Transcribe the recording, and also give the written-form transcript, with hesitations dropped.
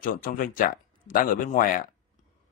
Trộn trong doanh trại, đang ở bên ngoài ạ.